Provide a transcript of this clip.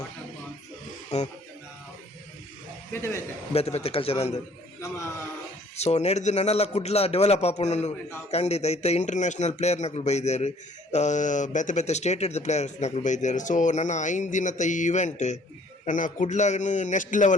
Water falls, ಬೇತೆ ಬೇತೆ. ಬೇತೆ ಬೇತೆ ಕಲ್ಚರ್ ಅಂದ್. ನಮ್ಮ. ಸೊ ನೆಡ್ದು ನನ್ನೆಲ್ಲ ಕುಡ್ಲ ಡೆವಲಪ್ ಆಪುಂಡು ಖಂಡಿತ. ಇತ್ತೆ ಇಂಟರ್ನ್ಯಾಷನಲ್ ಪ್ಲೇಯರ್ ನಕುಲು ಬೈದೇರು, ಬೇತೆ ಬೇತೆ ಸ್ಟೇಟ್ ಪ್ಲೇಯರ್ಸ್ ನಕುಲು ಬೈದೇರು. ಸೊ ನನ್ನ 5 ದಿನದ ಈ ಇವೆಂಟ್ ನನ್ನ ಕುಡ್ಲನ್ ನೆಕ್ಸ್ಟ್ ಲೆವೆಲ್.